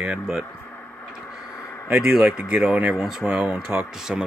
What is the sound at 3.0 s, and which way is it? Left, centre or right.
Speech, centre.